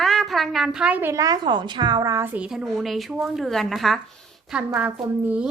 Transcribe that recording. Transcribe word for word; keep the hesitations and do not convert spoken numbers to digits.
พลังงานไพ่ใบแรกของชาวราศีธนูในช่วงเดือนนะคะธันวาคมนี้